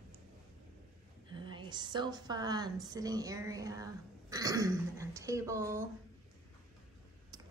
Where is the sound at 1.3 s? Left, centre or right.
Centre.